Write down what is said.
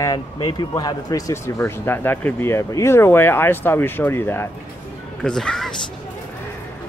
And maybe people had the 360 version. That could be it. But either way, I just thought we showed you that because.